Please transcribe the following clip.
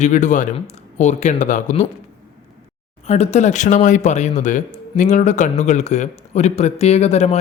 ഉരുവിടുവാനും ഓർക്കേണ്ടതാകുന്നു. അടുത്ത ലക്ഷണമായി പറയുന്നത് നിങ്ങളുടെ കണ്ണുകൾക്ക് ഒരു പ്രത്യേകതരമായ